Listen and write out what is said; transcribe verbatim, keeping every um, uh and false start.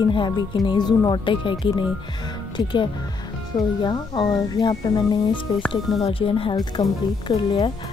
है भी कि नहीं, जूनोटिक है कि नहीं, ठीक है। सो, या और यहाँ पे मैंने space technology and health complete कर लिया है।